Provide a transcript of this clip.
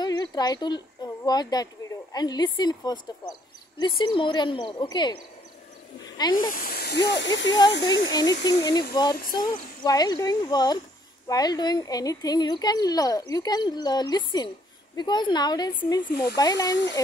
You try to watch that video and listen. First of all, listen more and more, okay? And if you are doing anything, any work, so while doing work, while doing anything, you can listen, because nowadays means mobile and.